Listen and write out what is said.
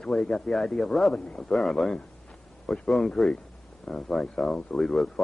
Where he got the idea of robbing me. Apparently. Wishbone Creek. Thanks, Al. It's a lead worth